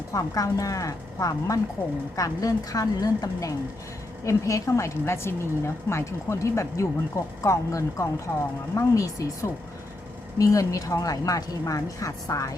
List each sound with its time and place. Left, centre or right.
0.1 s a woman's voice: left